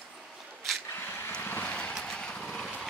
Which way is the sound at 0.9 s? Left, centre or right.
Left.